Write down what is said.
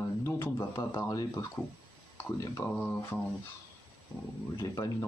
Dont on ne va pas parler parce qu'on connaît pas, enfin, je l'ai pas mis dans.